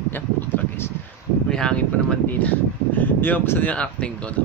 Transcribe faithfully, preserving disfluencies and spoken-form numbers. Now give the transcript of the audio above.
Yan, putra guys. May hangin pa naman dito. Yung basta yung acting ko, no?